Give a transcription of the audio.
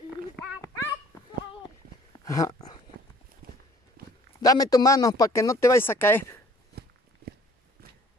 Ajá. Dame tu mano para que no te vayas a caer.